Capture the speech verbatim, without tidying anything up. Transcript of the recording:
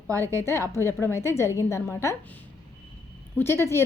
వారికైతే అప్పచెప్పడం అయితే జరిగిందనమాట. ఉచిత.